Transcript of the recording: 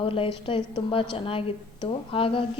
ಅವ್ರ life style ತುಂಬ ಚೆನ್ನಾಗಿತ್ತು. ಹಾಗಾಗಿ.